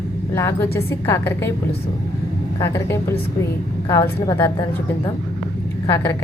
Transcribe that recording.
Vlog వచ్చేసి కాకరకాయ పులుసు. కాకరకాయ పులుసుకి కావాల్సిన పదార్థాలు చూపిద్దాం. కాకరకాయ.